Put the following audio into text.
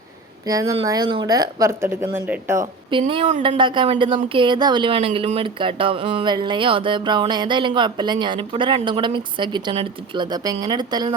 ഞാൻ നന്നായി ഒന്നും കൂടെ വറുത്തെടുക്കുന്നുണ്ട് കേട്ടോ. പിന്നെ ഈ ഉണ്ട ഉണ്ടാക്കാൻ വേണ്ടി നമുക്ക് ഏത് അവൽ വേണമെങ്കിലും എടുക്കാം കേട്ടോ. വെള്ളയോ അത് ബ്രൗണോ ഏതായാലും കുഴപ്പമില്ല. ഞാനിപ്പോൾ ഇവിടെ രണ്ടും കൂടെ മിക്സ് ആക്കിയിട്ടാണ് എടുത്തിട്ടുള്ളത്. അപ്പോൾ എങ്ങനെ എടുത്താലും.